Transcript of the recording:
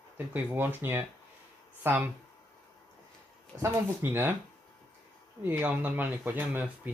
tylko i wyłącznie samą włókninę. Czyli ją normalnie kładziemy, wpinamy.